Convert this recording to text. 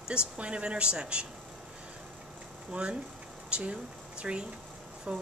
This point of intersection. 1, 2, 3, 4.